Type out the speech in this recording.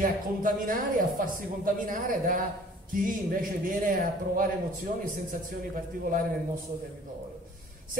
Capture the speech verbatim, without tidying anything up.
A contaminare e a farsi contaminare da chi invece viene a provare emozioni e sensazioni particolari nel nostro territorio.